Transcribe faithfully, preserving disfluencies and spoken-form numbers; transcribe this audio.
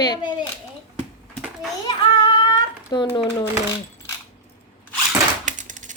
เบเบหวีออก No, no, no, no.